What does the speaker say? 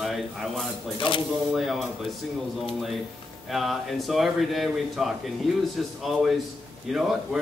I want to play doubles only, I want to play singles only. And so every day we'd talk, and he was just always, you know what,